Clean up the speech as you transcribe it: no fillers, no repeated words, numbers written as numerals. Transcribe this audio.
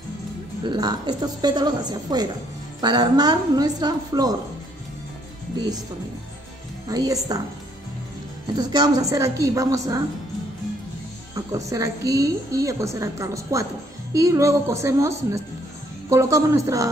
Estos pétalos hacia afuera para armar nuestra flor. Listo, miren. Ahí está. Entonces, ¿qué vamos a hacer aquí? Vamos a coser aquí y a coser acá los cuatro. Y luego cosemos, colocamos